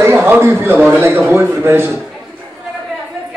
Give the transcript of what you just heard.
How do you feel about it, like the whole preparation?